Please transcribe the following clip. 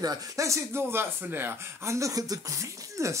Let's ignore that for now and look at the greenness.